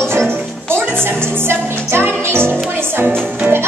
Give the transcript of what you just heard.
Born in 1770, died in 1827. The